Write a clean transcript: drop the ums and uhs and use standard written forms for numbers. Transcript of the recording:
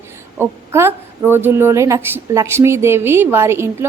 ఒక్క రోజుల్లోనే లక్ష్మీదేవి వారి ఇంట్లో.